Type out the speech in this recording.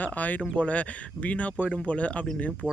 ஆயிடும் போல், வீணாக போயிடும் போல் அப்படின்னு.